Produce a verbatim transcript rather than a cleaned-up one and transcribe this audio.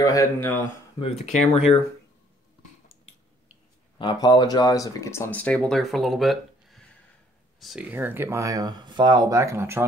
Go ahead and uh, move the camera here. I apologize if it gets unstable there for a little bit. Let's see here, get my uh, file back, and I try